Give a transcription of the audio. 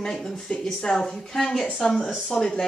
Make them fit yourself. You can get some that are solid.